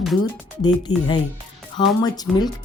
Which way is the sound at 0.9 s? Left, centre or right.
Centre.